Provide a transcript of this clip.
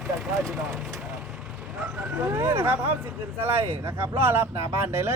จากท้ายพี่น้องนะครับ ตัวนี้นะครับเฮาสิขึ้นสไลด์นะครับรอรับหน้าบ้านได้เลย